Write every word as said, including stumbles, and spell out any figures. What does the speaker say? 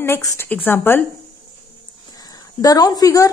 Next example, the round figure.